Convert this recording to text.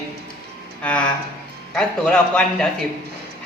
กักตัวแล้วก่อนเดี๋ยวสิ